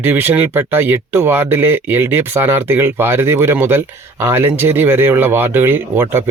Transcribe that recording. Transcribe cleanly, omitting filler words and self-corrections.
ഡിവിഷനിൽപ്പെട്ട 8 വാർഡിലെ LDF സ്ഥാനാർത്ഥികൾ ഭാരതീപുരം മുതൽ ആലഞ്ചേരി വരെയുള്ള വാർഡുകളിൽ.